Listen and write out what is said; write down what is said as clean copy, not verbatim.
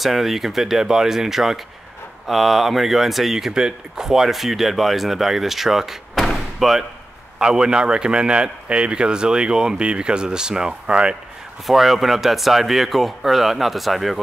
Center that you can fit dead bodies in a trunk. I'm going to go ahead and say you can fit quite a few dead bodies in the back of this truck, but I would not recommend that, A, because it's illegal, and B, because of the smell. All right, before I open up that side vehicle, or the, not the side vehicle,